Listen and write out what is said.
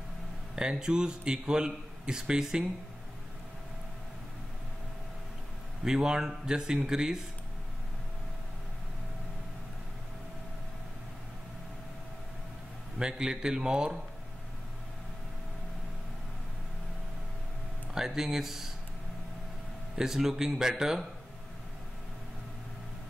and choose equal spacing. We want just increase. Make little more. I think it's looking better.